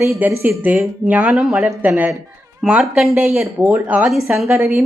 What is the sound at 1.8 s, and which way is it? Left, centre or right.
Speech, centre.